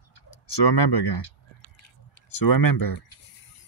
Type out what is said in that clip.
So remember, guys. So remember.